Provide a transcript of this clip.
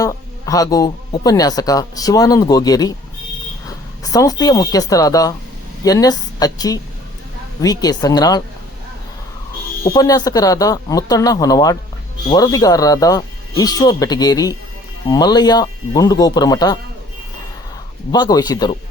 ಹಾಗೂ ಉಪನ್ಯಾಸಕ ಶಿವಾನಂದ್ ಗೋಗೇರಿ, ಸಂಸ್ಥೆಯ ಮುಖ್ಯಸ್ಥರಾದ ಎನ್ಎಸ್ ಅಚ್ಚಿ, ವಿಕೆ ಸಂಗನಾಳ್, ಉಪನ್ಯಾಸಕರಾದ ಮುತ್ತಣ್ಣ ಹೊನವಾಡ್, ವರದಿಗಾರರಾದ ಈಶ್ವರ್ ಬೆಟಗೇರಿ, ಮಲ್ಲಯ್ಯ ಗುಂಡುಗೋಪುರಮಠ ಭಾಗವಹಿಸಿದ್ದರು.